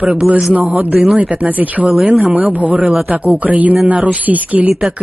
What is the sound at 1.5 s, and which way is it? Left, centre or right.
Speech, right.